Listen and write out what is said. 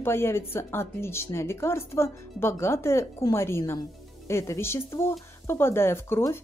Появится отличное лекарство, богатое кумарином. Это вещество, попадая в кровь,